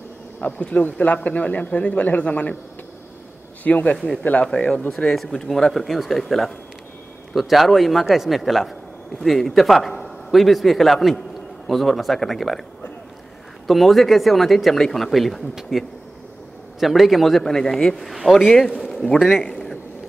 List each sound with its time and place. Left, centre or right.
0.6 s speech: left
3.6 s a man's voice: left
4.5 s a man's voice: centre
13.7 s speech: centre
15.7 s speech: centre
18.8 s a sound: centre
19.3 s a sound: centre